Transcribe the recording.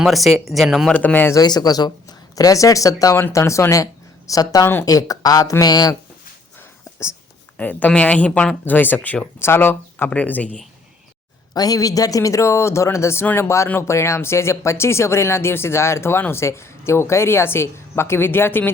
Number છે, જે number તમે જોઈ શકો છો, 63573971. આ તમે અહીં પણ જોઈ શકશો. ચાલો આપણે જઈએ. અહીં વિદ્યાર્થી મિત્રો, ધોરણ 10નું અને 12નું પરિણામ છે, જે 25 એપ્રિલના દિવસે જાહેર થવાનું છે તેવું કહી રહ્યા છે. બાકી વિદ્યાર્થી.